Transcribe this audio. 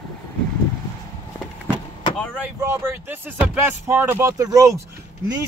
All right, Robert, this is the best part about the Rogues.